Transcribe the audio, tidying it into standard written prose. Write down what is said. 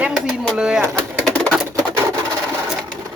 ย่งซีนหมดเลยอ่ะ